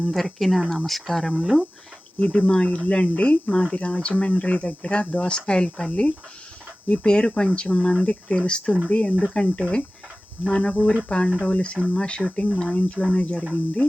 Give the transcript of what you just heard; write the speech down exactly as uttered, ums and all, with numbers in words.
అందరికీ నా నమస్కారములు. ఇది మా ఇల్లండి. మాది రాజమండ్రి దగ్గర దోసకాయలపల్లి. ఈ పేరు కొంచెం మందికి తెలుస్తుంది, ఎందుకంటే మన ఊరి పాండవులు సినిమా షూటింగ్ మా ఇంట్లోనే జరిగింది.